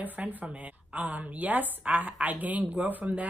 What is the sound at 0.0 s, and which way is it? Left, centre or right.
A woman's voice, right.